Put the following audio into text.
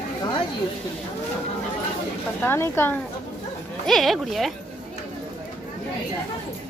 पता नहीं कहाँ है। ए गुड़िया।